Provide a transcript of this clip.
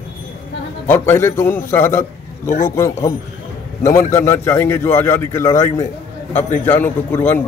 और पहले तो उन शहादत लोगों को हम नमन करना चाहेंगे जो आज़ादी की लड़ाई में अपनी जानों को कुर्बान।